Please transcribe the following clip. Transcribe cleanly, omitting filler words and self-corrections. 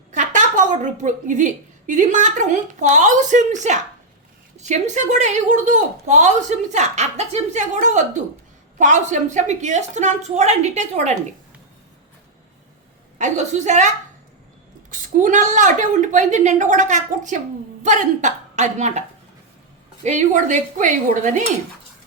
కట్టా powder ఇప్పుడు ఇది మాత్రం పావు చెంచా, చెంచా కూడా వేయకూడదు, పావు చెంచా, అర్ధ చెంచా కూడా వద్దు, పావు చెంచా మీకు వేస్తున్నాను చూడండి, ఇటే చూడండి. అదిగో చూసారా, స్కూనల్లా అటే ఉండిపోయింది, నిండా కూడా కాకుండా చివరింత అది మాట. వేయకూడదు, ఎక్కువ వేయకూడదని.